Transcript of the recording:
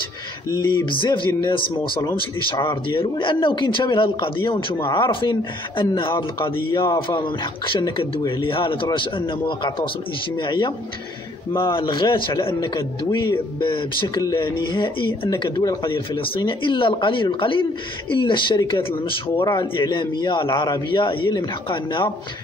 اللي بزاف ديال الناس ما وصلهمش الاشعار ديالو لأنه كينتمي لهذه القضية، وأنتم عارفين ان هذه القضية فما من حقكش انك تدوي عليها، لدرجة ان مواقع التواصل الاجتماعي ما لغات على انك تدوي بشكل نهائي انك تدوي على القضية الفلسطينية الا القليل القليل، الا الشركات المشهورة الإعلامية العربية هي اللي من حقها انها.